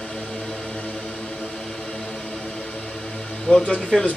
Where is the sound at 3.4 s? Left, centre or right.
Centre.